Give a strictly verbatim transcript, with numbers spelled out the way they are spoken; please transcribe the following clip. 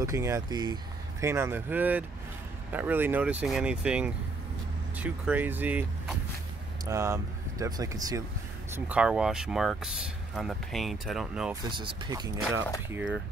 Looking at the paint on the hood, not really noticing anything too crazy. Um, definitely can see some car wash marks on the paint. I don't know if this is picking it up here.